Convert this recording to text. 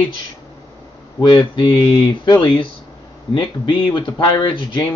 H with the Phillies, Nick B with the Pirates, Jamie.